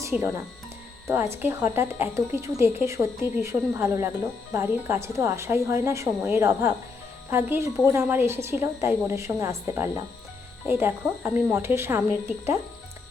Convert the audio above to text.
ছিল না। তো আজকে হঠাৎ এত কিছু দেখে সত্যি ভীষণ ভালো লাগলো। বাড়ির কাছে তো আসাই হয় না, সময়ের অভাব। ভাগ্যিস বোন আমার এসেছিল, তাই বোনের সঙ্গে আসতে পারলাম। এই দেখো, আমি মঠের সামনের দিকটা।